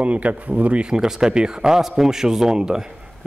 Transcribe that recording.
Как в других микроскопиях, а с помощью зонда.